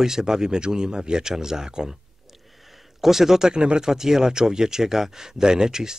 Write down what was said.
Koji se bavi među njima vječan zakon. Ko se dotakne mrtva tijela čovječjega, da je nečist.